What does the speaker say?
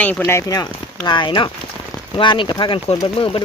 ผู้ใดพี่น้อง หลายเนาะ วานนี้ก็พากันขนเบิดมื้อเบิด